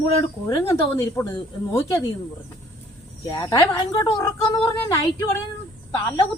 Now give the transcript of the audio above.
കൂടെ കുരങ്ങെന്തോ വന്ന് ഇരിപ്പുണ്ട്, നോക്കിയാ നീ എന്ന് പറഞ്ഞു. ചേട്ടായി ഭയങ്കരമായിട്ട് ഉറക്കമെന്ന് പറഞ്ഞാൽ നൈറ്റ് പണിയാൻ തല.